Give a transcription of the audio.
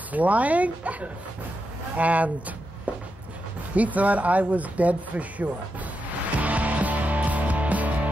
Flying, and he thought I was dead for sure.